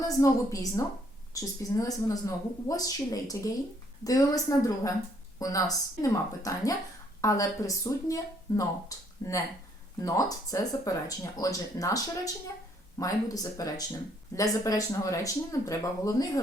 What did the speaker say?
Знову пізно. Чи спізнилась вона знову? Was she late again? Дивимось на друге. У нас нема питання, але присутнє not, не. Not – це заперечення. Отже, наше речення має бути заперечним. Для заперечного речення нам треба головний.